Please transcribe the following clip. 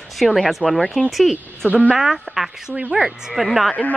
She only has one working teat. So the math actually worked, but not in my